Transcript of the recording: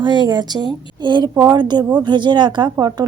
হয়ে গেছে। এরপর দেব ভেজে রাখা পটল।